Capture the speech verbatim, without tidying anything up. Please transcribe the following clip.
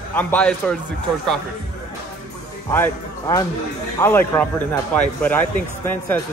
I'm biased towards towards Crawford. I I'm I like Crawford in that fight, but I think Spence has the